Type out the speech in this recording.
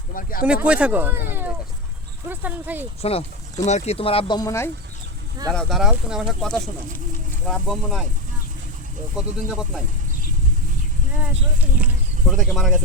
তুমি কই থাকো? শোনো, তোমার কি তোমার আব্বা আম্মু নাই? দাঁড়াও দাঁড়াও, তুমি আমার সাথে কথা শোনো। তোমার আব্বা আম্মু নাই? কতদিন যাবত নাই? ছোট থেকে মারা গেছে।